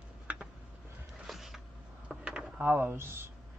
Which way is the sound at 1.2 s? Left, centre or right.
Centre.